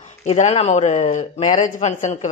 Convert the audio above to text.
இதெல்லாம் நம்ம ஒரு மேரேஜ் ஃபங்க்ஷனுக்கு.